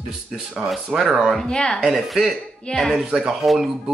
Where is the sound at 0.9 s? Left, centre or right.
Centre.